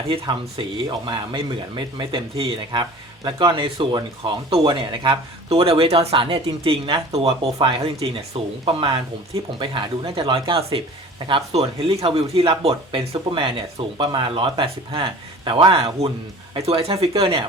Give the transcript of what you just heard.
ที่ทำสีออกมาไม่เหมือนไม่เต็มที่นะครับ แล้วก็ในส่วนของตัวเนี่ยนะครับ ตัวดเวย์จอห์นสันเนี่ยจริงๆนะตัวโปรไฟล์เขาจริงๆเนี่ยสูงประมาณผมที่ผมไปหาดูน่าจะ 190 นะครับ ส่วนเฮนรี่คาวิลที่รับบทเป็นซูเปอร์แมนเนี่ยสูงประมาณ 185 แต่ว่าหุ่นไอตัว action figure เนี่ย